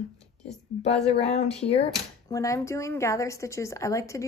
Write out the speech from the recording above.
Just buzz around here. When I'm doing gather stitches, I like to do